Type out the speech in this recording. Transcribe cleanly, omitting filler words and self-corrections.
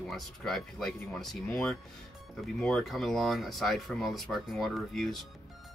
You want to subscribe if you like it, you want to see more. There'll be more coming along aside from all the sparkling water reviews.